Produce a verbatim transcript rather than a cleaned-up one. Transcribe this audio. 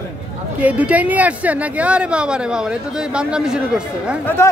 কি এই দুটাই নিয়ে আসছেন নাকি? আরে বাবা রে বাবা রে, তো বান্দরামি শুরু করছে। হ্যাঁ।